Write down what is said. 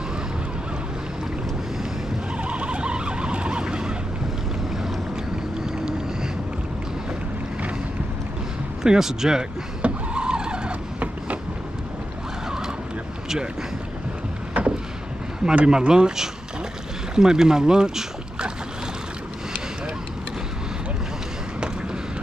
I think that's a jack. Yep. Jack. Might be my lunch. It might be my lunch.